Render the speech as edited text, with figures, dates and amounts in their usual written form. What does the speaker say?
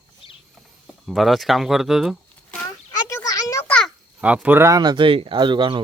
बरंच काम करतो तू. हा, पुरा राहणार आहे अजून. आणू.